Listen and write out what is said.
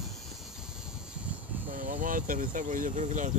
Bueno, vamos a aterrizar porque yo creo que la